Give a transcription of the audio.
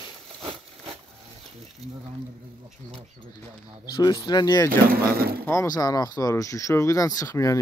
Su üstündə adamın da biraz başım qarışıq idi, gəlmədim. Su üstünə niyə gəlmədin? Hamı səni axtarır ki, şövqüdən çıxmayan.